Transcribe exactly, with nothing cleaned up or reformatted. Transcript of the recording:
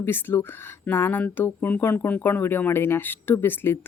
ಬಿಸಿಲು. ನಾನಂತೂ ಕುಣ್ಕೊಂಡು ಕುಣ್ಕೊಂಡು ವಿಡಿಯೋ ಮಾಡಿದ್ದೀನಿ, ಅಷ್ಟು ಬಿಸಿಲಿತ್ತು.